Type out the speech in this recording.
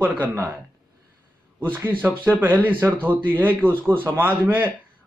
ऊपर करना है। उसकी सबसे पहली शर्त होती है कि उसको समाज में।